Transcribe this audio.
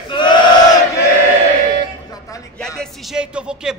Sangue! Já tá ligado. E é desse jeito eu vou quebrar.